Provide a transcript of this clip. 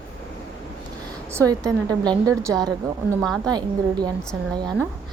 So ಇತ್ತೆ ನೆಟೆ Blender ಜಾರ್ಗ್ ಉಂದು ಮಾತ ಇಂಗ್ರೀಡಿಯೆಂಟ್ಸ್ ಯಾನ್.